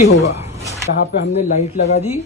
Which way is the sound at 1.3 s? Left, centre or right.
Left.